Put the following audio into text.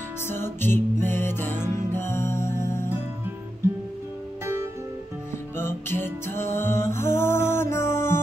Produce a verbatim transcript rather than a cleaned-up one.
そう決めたんだ。ポケットの。